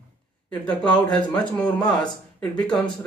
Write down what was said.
If the cloud has much more mass, it becomes